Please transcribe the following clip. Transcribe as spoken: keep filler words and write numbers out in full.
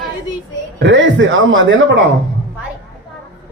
Race. ஆமா, அது என்ன படம்?